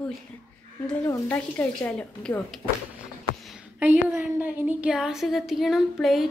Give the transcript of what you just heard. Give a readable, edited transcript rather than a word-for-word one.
ഇല്ല, എന്തെങ്കിലും ഉണ്ടാക്കി കഴിച്ചാലോ? എനിക്ക് ഓക്കെ. അയ്യോ വേണ്ട, ഇനി ഗ്യാസ് കത്തിക്കണം, പ്ലേറ്റ്.